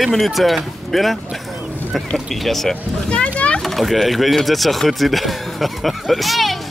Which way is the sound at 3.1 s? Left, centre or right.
Left.